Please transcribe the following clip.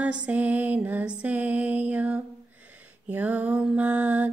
Se na se yo. Yo ma.